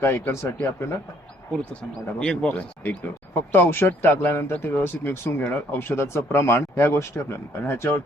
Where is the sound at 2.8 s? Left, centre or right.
Left.